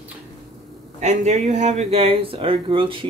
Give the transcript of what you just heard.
And there you have it, guys, our grilled cheese.